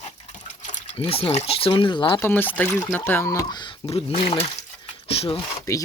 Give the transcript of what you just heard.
Не знаю, чи це вони лапами стають, напевно, брудними, що.